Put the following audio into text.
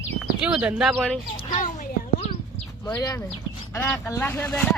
કેવું ધંધા પાણી? મજા ને? અરે, આ કલાક બેઠા.